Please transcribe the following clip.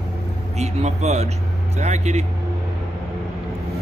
Eating my fudge. Say hi, kitty.